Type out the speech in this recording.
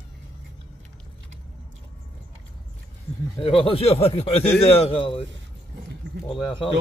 اي والله شوف عزيزه يا خالي. والله يا خالي.